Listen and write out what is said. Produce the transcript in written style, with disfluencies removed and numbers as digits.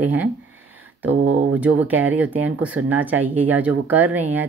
हैं, तो जो वो कह रहे होते हैं उनको सुनना चाहिए, या जो वो कर रहे हैं।